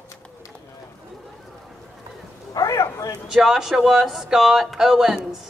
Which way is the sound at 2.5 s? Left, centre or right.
Left.